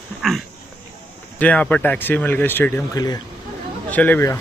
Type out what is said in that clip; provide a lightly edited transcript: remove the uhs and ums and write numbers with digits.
मुझे यहाँ पर टैक्सी मिल गई स्टेडियम के लिए। चले भैया।